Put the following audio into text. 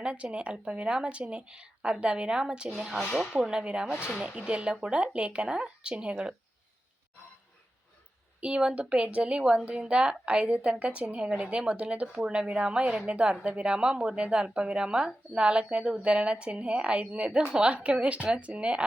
ಚಿಹ್ನೆ, ಅಲ್ಪ ವಿರಾಮ ಚಿಹ್ನೆ, ಅರ್ಧ ವಿರಾಮ ಚಿಹ್ನೆ ಹಾಗೂ ಪೂರ್ಣ ವಿರಾಮ ಚಿಹ್ನೆ. ಇದೆಲ್ಲ ಕೂಡ ಲೇಖನ ಚಿಹ್ನೆಗಳು. ಈ ಒಂದು ಪೇಜಲ್ಲಿ 1ರಿಂದ 5 ತನಕ ಚಿಹ್ನೆಗಳಿದೆ. ಮೊದಲನೇದು ಪೂರ್ಣ ವಿರಾಮ, ಎರಡನೇದು ಅರ್ಧ ವಿರಾಮ, ಮೂರನೇದು ಅಲ್ಪ ವಿರಾಮ, ನಾಲ್ಕನೇದು ಉದ್ಧರಣ ಚಿಹ್ನೆ, ಐದನೇದು ವಾಕ್ಯವೇಷ್ಟನ ಚಿಹ್ನೆ.